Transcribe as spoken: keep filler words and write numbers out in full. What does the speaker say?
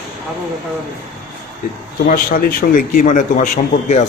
তোমার শালীর সঙ্গে কি মানে তোমার সম্পর্কে আছে?